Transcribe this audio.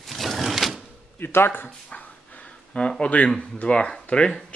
І так, 1, 2, 3.